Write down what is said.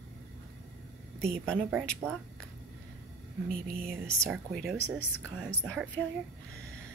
The bundle branch block. Maybe the sarcoidosis caused the heart failure.